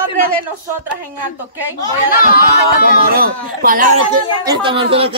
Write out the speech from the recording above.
Nombre de nosotras en alto, ¿ok? Voy a dar Camarón, palabra que esta Marcela.